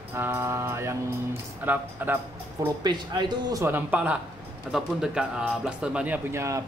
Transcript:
Yang ada follow page I tu sudah nampak lah, ataupun dekat Blaster Mania punya.